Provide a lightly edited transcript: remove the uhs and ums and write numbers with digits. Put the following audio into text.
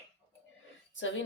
चवी.